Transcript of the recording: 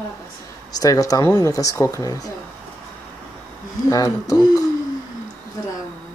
Stavij ga tamo i neka skokne. Evo. Evo, toliko. Bravo.